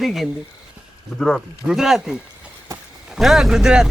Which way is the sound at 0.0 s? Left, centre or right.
Centre.